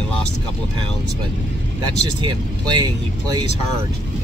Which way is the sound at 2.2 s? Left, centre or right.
Centre.